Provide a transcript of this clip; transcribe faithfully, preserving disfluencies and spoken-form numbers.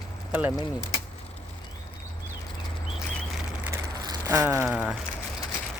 ก็เลยไม่มี อ่า